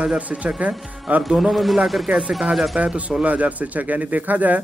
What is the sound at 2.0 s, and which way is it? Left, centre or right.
Speech, right.